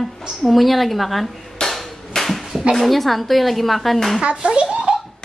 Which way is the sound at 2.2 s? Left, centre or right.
Centre.